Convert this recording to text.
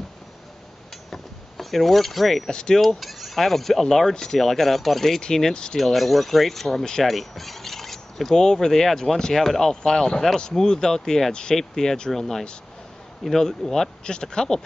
It'll work great. A steel, I have a large steel. I got about an 18-inch steel that'll work great for a machete. So go over the edge once you have it all filed. That'll smooth out the edge, shape the edge real nice. You know what? Just a couple